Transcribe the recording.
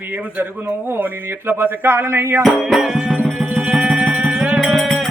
ఏమి జరుగును, నేను ఎట్లా బతకాలనయ్యా?